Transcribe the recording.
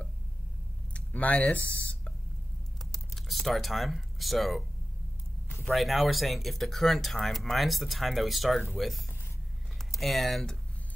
Minus start time. So right now we're saying if the current time minus the time that we started with, and